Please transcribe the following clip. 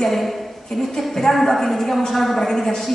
Que no esté esperando a que le digamos algo para que diga sí.